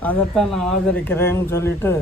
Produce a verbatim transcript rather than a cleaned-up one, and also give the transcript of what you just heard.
அதைத்தான் நான் ஆதரிக்கிறேன்னு சொல்லிட்டு.